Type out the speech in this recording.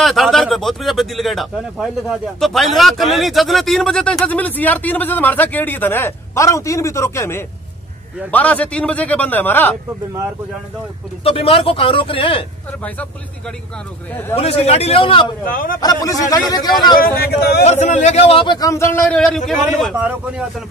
थानेदार बहुत बड़ी बद्दी लगाड़ा। तने फाइल दिखा दिया। तो फाइल राख करने नहीं, जज ने 3 बजे तक जज मिल यार, 3 बजे तो हमारे साथ केड़ी है तने 12 3 भी तो रोके हमें, 12 से 3 बजे के बंद है हमारा। एक तो बीमार को जाने दो, पुलिस तो बीमार को कहाँ रोक रहे हैं? अरे भाई साहब, पुलिस की गाड़ी को कहाँ रोक रहे हैं? पुलिस की गाड़ी ले आओ ना आप। अरे पुलिस की गाड़ी लेके आओ ना, पर्सनल लेके आओ, आप काम चलने लग रहे हो यार, यूके। को नहीं।